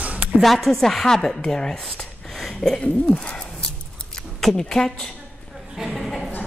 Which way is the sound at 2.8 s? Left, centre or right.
Left.